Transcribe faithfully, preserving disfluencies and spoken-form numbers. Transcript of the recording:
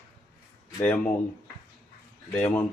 Diamond. Diamond.